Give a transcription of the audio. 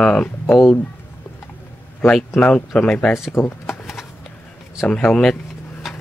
Old light mount for my bicycle, some helmet.